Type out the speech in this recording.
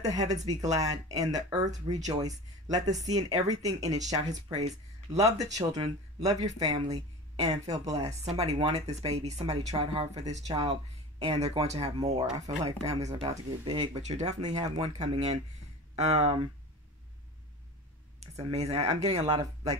The heavens be glad and the earth rejoice. Let the sea and everything in it shout his praise. Love the children, love your family, and feel blessed. Somebody wanted this baby. Somebody tried hard for this child, and they're going to have more. I feel like families are about to get big, but you definitely have one coming in. It's amazing. I'm getting a lot of like